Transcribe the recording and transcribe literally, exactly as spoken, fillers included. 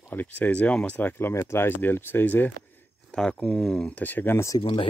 Olha pra vocês verem, vou mostrar a quilometragem dele pra vocês verem. Tá com, tá chegando a segunda.